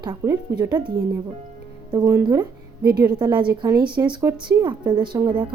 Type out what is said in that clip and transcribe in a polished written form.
ঠাকুরের পুজোটা দিয়ে নেব। তো বন্ধুরা, ভিডিওটা তাহলে আজ এখানেই শেষ করছি। আপনাদের সঙ্গে দেখা।